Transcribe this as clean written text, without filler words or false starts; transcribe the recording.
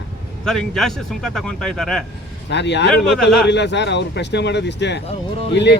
Sir, ಹಿಂಗೆ ಜಾಸ್ತಿ ಸುಂಕ ತಗೊಂತಾ ಇದ್ದಾರೆ. ಸರ್, ಯಾರು ಹೇಳ್ಬೋದಲ್ಲ? ಲೋಕಲ್ ಇಲ್ಲ ಸರ್. ಅವ್ರು ಪ್ರಶ್ನೆ ಮಾಡೋದು ಇಷ್ಟೇ ಇಲ್ಲಿ.